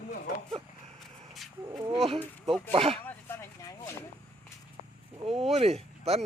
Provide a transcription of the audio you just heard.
โอ้ยตกปลา โอ้ยนี่ตัน